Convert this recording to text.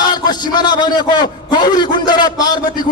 नेपालको सिमाना भनेको गौरीकुण्ड र पार्वती।